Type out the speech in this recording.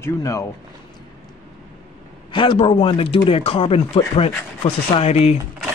You know, Hasbro wanted to do their carbon footprint for society.